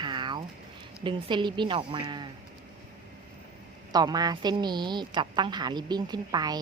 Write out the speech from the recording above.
ขาว ดึงเส้นริบบิ้นออกมา ต่อมาเส้นนี้จับตั้งฐานริบบิ้นขึ้นไป